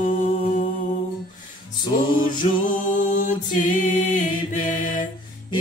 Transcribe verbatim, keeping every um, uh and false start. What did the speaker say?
Служу Тебе.